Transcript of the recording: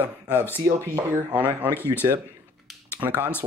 Of CLP here on a Q-tip, on a cotton swab.